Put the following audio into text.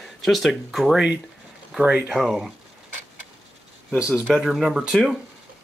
Just a great, great home. This is bedroom number 2.